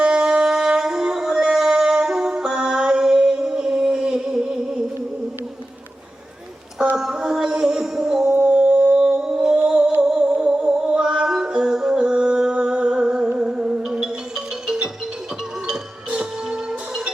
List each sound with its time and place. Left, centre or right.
0.0 s singing: centre
6.9 s music: centre
16.0 s music: centre